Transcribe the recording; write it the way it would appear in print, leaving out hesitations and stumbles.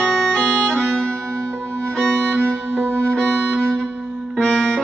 (no speech)